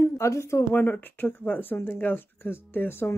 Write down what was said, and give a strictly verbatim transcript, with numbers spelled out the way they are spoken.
I just thought why not to talk about something else because there are so